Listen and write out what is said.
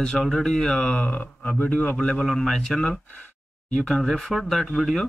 There's already a video available on my channel. You can refer that video.